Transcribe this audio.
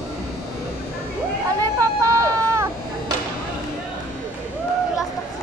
Allez, papa!